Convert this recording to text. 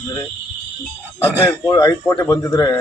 15 5 ಕೋಟಿ ಬಂದಿದ್ರೆ.